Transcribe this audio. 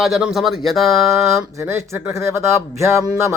జనం సమర్యతాం. శనైశ్చరగ్రహదేవతాభ్యాం నమః.